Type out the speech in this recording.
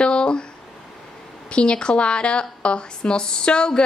Pina colada. Oh, smells so good.